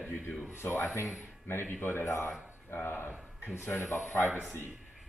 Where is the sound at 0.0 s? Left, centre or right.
Left.